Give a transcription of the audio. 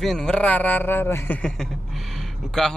Vindo. O carro.